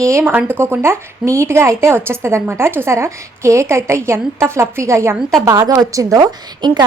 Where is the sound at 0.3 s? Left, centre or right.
Right.